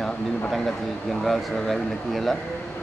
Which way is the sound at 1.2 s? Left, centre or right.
Centre.